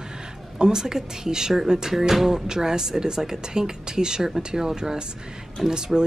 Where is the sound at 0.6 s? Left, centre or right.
Centre.